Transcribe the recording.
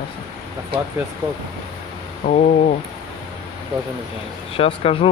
А флаг сколько? О, Тоже не знаешь. Сейчас скажу.